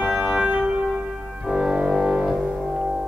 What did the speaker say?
(no speech)